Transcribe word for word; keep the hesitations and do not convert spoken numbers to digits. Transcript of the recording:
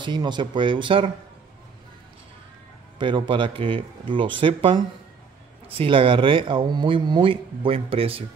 Así no se puede usar. Pero para que lo sepan, sí la agarré a un muy muy buen precio.